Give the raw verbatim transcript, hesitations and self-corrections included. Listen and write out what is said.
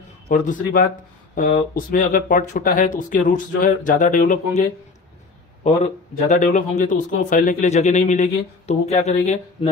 और दूसरी बात, उसमें अगर पॉट छोटा है तो उसके रूट्स जो है ज़्यादा डेवलप होंगे और ज़्यादा डेवलप होंगे तो उसको फैलने के लिए जगह नहीं मिलेगी, तो वो क्या करेंगे।